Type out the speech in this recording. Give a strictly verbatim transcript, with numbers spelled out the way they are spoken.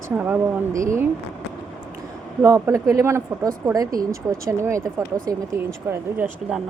చాలా బాగుంది. లోపలికి వెళ్ళి మనం ఫొటోస్ కూడా తీయించుకోవచ్చు అండి. మేమైతే ఫొటోస్ ఏమీ తీయించుకోలేదు, జస్ట్ దండం.